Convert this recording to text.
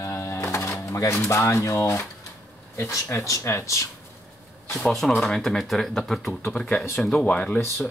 magari in bagno, ecc, ecc, ecc. Si possono veramente mettere dappertutto perché essendo wireless.